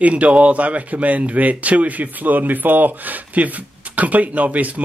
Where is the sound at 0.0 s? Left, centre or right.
Right.